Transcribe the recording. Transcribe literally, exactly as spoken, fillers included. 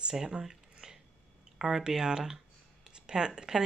Say it now. Arrabbiata. Penny.